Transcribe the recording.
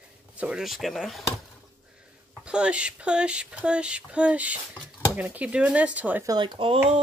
So we're just gonna push, push, push, push. We're gonna keep doing this till I feel like all